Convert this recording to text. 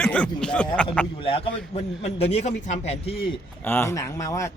อยู่แล้วเขาดูอยู่แล้วก็มันเดี๋ยวนี้เขามีทำแผนที่ อ่า ในหนังมาว่า